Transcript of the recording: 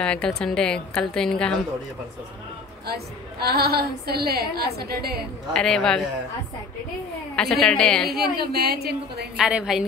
कल संडे है, कल तो इनका हम आज कल है, आज सैटरडे है। अरे भाभी आज सैटरडे है, आज सैटरडे है। इनका मैच इनको पता ही नहीं। अरे भाई।